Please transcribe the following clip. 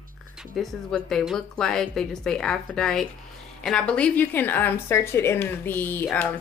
This is what they look like. They just say Aphrodite. And I believe you can search it in the